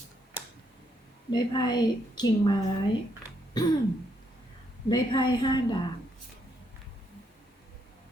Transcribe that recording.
ได้ไพ่คิงไม้ ได้ไพ่ห้าดาบ